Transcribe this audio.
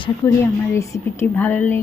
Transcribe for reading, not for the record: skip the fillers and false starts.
আশা করি আমার রেসিপিটি ভালো লেগে।